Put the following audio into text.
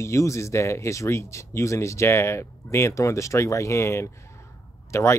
Uses that, his reach, using his jab, then throwing the straight right hand, the right.